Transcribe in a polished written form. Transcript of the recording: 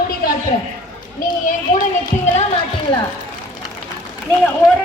மூடி காட்டுறேன். நீங்க என் கூட நிப்பீங்களா மாட்டீங்களா? நீங்க ஒரு